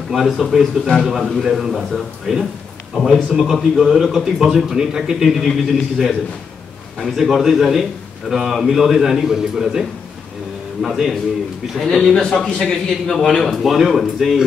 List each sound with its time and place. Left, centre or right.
0.1 s speech: centre
11.8 s a man's voice: centre